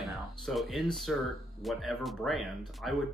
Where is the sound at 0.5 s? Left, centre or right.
Centre.